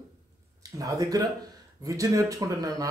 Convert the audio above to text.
నా దగ్గర విద్య నేర్చుకుంటున్న నా